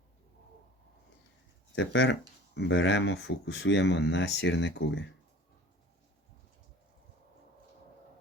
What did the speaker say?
Тепер беремо, фокусуємо на сірникові.